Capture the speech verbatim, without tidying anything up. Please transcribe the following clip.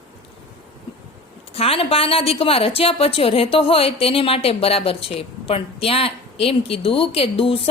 ખાનપાનાદિકમાં રચ્યા પચ્યો રહેતો હોય તેને માટે બરાબર છે. પણ ત્યાં એમ કીધું કે દૂષ.